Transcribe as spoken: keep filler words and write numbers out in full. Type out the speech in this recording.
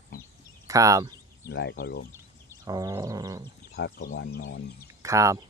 ครับ ไล่เขาลง อ๋อ พักกลางวันนอน ครับ